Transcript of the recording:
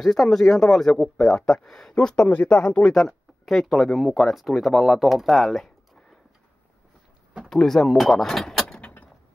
Siis tämmösiä ihan tavallisia kuppeja, että just tämmösiä, tämähän tuli tän keittolevyn mukaan, että se tuli tavallaan tohon päälle. Tuli sen mukana.